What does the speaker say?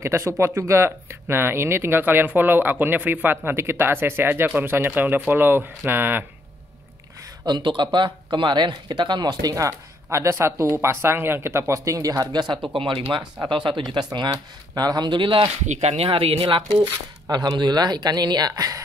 Kita support juga. Nah, ini tinggal kalian follow akunnya Privat. Nanti kita ACC aja kalau misalnya kalian udah follow. Nah, untuk apa kemarin kita kan posting A. Ada satu pasang yang kita posting di harga 1,5 atau 1,5 juta. Nah, alhamdulillah ikannya hari ini laku. Alhamdulillah ikannya ini A.